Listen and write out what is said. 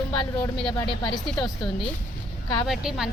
కుటుంబాలు రోడ్డు మీద పడే పరిస్థితి వస్తుంది. కాబట్టి.